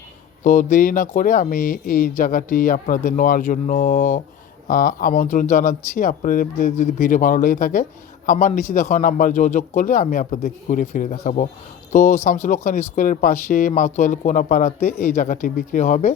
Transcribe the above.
তো দেরি না করে আমি এই জায়গাটি আপনাদের নেওয়ার জন্য আমন্ত্রণ জানাচ্ছি। আপনাদের যদি ভিডিও ভালো লেগে থাকে আমার নিচে দেখানো নাম্বার যোগাযোগ করলে আমি আপনাদেরকে ঘুরে ফিরে দেখাবো। তো শামসুল হক খান স্কোয়ারের পাশে মাতুয়াইল কোনাপাড়াতে এই জায়গাটি বিক্রি হবে।